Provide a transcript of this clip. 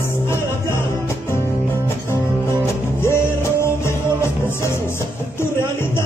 Al hablar, hierro mejor los procesos, tu realidad.